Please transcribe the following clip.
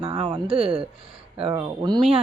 நான் வந்து உண்மையாக.